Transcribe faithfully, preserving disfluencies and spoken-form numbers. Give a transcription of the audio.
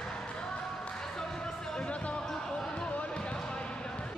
Eu já tava com o fogo no olho já, pai.